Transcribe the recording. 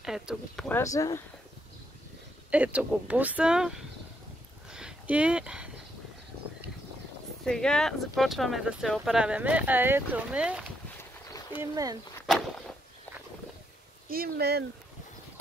Ето го плажа. Ето го буса. И сега започваме да се оправяме, а ето ме и мен. И мен.